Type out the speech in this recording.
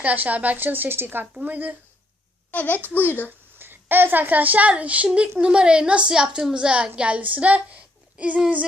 Arkadaşlar, Berkcan'ın seçtiği kart bu muydu? Evet, buydu. Evet arkadaşlar, şimdi numarayı nasıl yaptığımıza geldi sıra. İzninizle.